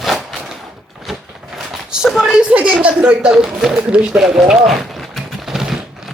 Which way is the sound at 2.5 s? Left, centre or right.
Centre.